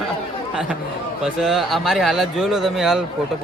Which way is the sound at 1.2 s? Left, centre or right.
Centre.